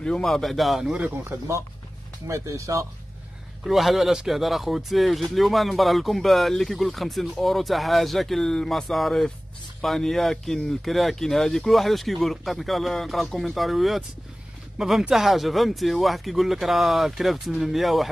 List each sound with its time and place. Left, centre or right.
0.0 s speech: centre
2.2 s speech: right
3.6 s speech: centre